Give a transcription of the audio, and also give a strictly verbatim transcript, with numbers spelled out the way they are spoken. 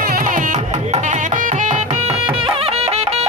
(no speech)